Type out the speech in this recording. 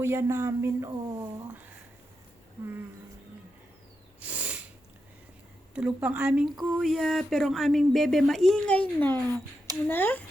Kuya namin, oh. Tulog pang aming kuya, pero ang aming bebe maingay na. Ano?